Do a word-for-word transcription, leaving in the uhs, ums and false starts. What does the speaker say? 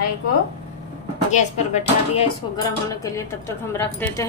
को गैस पर बैठा दिया, इसको गर्म होने के लिए तब तक हम रख देते हैं।